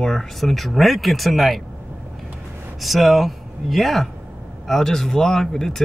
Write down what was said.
For some drinking tonight. So yeah, I'll just vlog.